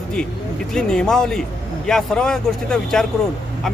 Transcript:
इथली नियमावली या सर्व गोष्टीचा विचार करून.